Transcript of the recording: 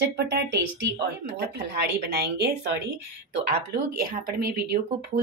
चटपटा टेस्टी और मतलब फलहारी बनाएंगे, सॉरी। तो आप लोग यहाँ पर मैं वीडियो को फुल।